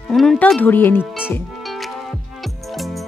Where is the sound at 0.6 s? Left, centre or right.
Left.